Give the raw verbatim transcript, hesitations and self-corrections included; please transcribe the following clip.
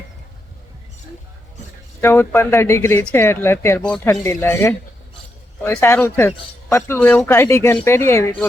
ચૌદ પંદર ડિગ્રી છે એટલે અત્યારે બહુ ઠંડી લાગે. તો સારું છે, પતલું એવું કાર્ડિગન પહેરી આવી.